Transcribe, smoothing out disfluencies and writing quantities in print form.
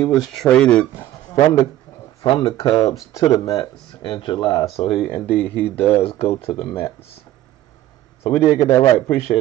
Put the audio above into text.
Was traded from the Cubs to the Mets in July. So he does go to the Mets. So we did get that right. Appreciate